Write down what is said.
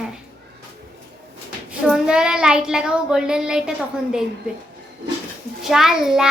সন্ধ্যাবেলা লাইট লাগাবো, গোল্ডেন লাইটটা, তখন দেখবে যা।